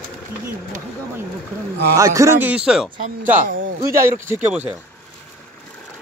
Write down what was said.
이게 뭐 한가만이 뭐 그런. 아, 그런 게 있어요. 자, 3, 4, 5. 의자 이렇게 제껴보세요.